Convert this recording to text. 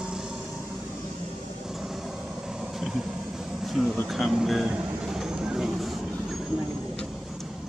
ខំគេ។